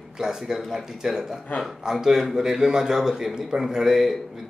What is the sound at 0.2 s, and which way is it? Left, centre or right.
Speech, centre.